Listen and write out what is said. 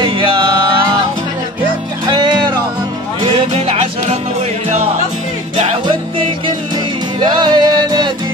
يا حيرة يا العشرة طويلة، دعوتك الليلة يا نادي.